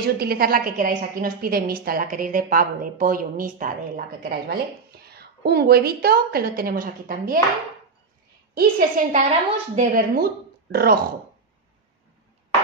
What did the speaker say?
Utilizar la que queráis, aquí nos pide mixta, la queréis de pavo, de pollo, mixta, de la que queráis, ¿vale? Un huevito, que lo tenemos aquí también, y 60 gramos de vermut rojo.